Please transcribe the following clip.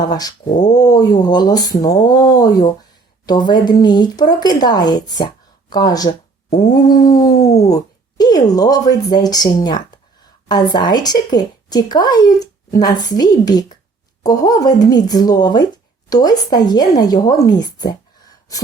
Важкою, голосною, то ведмідь прокидається, каже «у-у» і ловить зайченят. А зайчики тікають на свій бік. Кого ведмідь зловить, той стає на його місце.